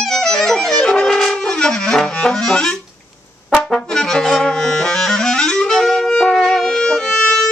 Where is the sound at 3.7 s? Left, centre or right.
Centre.